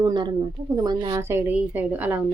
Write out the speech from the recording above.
ఉన్నారనమాట. కొంతమంది ఆ సైడ్ ఈ సైడ్ అలా ఉన్నారు.